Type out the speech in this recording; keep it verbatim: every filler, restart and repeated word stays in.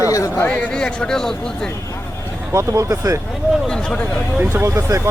একশো টাকা লস বলছে। কত বলতেছে? তিনশো টাকা। তিনশো বলতেছে।